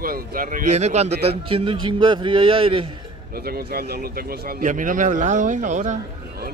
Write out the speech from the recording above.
Viene cuando está haciendo un chingo de frío y aire. No está gozando, no está gozando. Y a mí no me ha hablado, ahora.